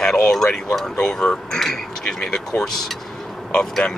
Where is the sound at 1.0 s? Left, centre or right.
Centre.